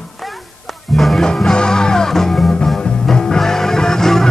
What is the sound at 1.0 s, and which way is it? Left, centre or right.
Music, centre.